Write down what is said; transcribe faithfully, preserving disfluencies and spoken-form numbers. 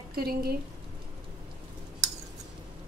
करेंगे।